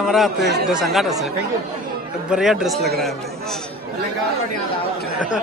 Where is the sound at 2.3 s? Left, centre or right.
Centre.